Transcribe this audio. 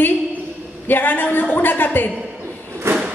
Liagana una katen.